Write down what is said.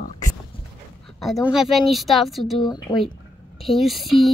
I don't have any stuff to do. Wait, can you see?